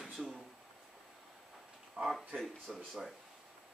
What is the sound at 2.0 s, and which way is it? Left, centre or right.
Speech, right.